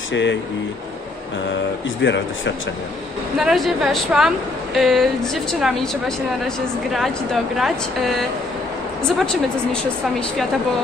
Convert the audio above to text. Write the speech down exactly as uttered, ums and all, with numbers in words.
Się i, e, i zbierasz doświadczenie. Na razie weszłam, y, z dziewczynami trzeba się na razie zgrać, dograć. Y, Zobaczymy, co z Mistrzostwami Świata, bo